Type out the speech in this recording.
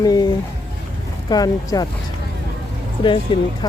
มี การจัด แสดงสินค้า